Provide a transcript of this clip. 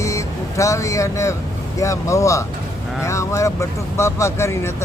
ઉઠાવી અને ત્યાં મવા, ત્યાં અમારા બટુક બાપા કરીને હતા.